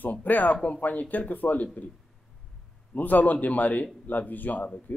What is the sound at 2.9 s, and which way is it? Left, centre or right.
Speech, left.